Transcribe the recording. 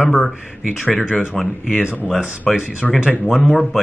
Remember, the Trader Joe's one is less spicy. So we're going to take one more bite.